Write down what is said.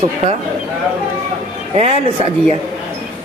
صوبة. الو سعديه.